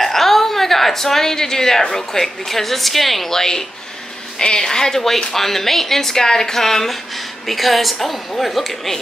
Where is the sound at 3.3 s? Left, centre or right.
Centre.